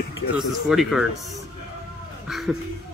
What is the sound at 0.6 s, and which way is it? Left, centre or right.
Speech, centre.